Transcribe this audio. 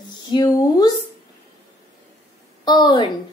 Use, earn.